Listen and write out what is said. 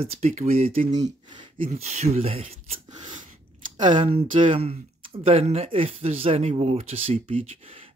It's a big word, isn't it? Insulate. And then if there's any water seepage,